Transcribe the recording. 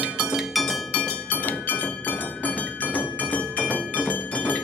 (no speech)